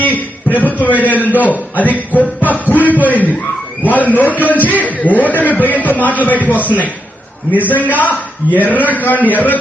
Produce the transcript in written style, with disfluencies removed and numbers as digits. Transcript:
ప్రభుత్వం ఏదైందో అది కుప్ప కూలిపోయింది. వాళ్ళ నోట్లోంచి ఓటమి భయంతో మాటలు బయటకు వస్తున్నాయి. నిజంగా ఎర్ర.